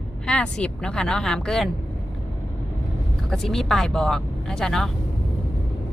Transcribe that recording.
50เนาะค่ะเนาะห้ามเกิน เขาก็สิมีป้ายบอกนะจ๊ะเนาะ